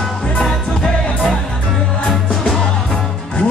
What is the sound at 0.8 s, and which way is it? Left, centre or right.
Music, left.